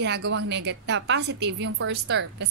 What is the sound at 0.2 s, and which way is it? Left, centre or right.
Speech, right.